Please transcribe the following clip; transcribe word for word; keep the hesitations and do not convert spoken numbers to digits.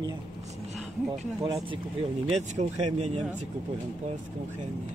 Po, Polacy kupują niemiecką chemię, Niemcy kupują polską chemię.